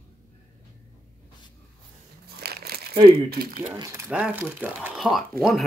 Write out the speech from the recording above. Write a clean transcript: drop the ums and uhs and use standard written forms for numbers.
Hey YouTube Giants, back with the Hot 100.